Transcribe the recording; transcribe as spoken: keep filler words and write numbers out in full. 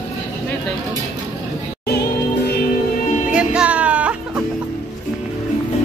Tingin ka!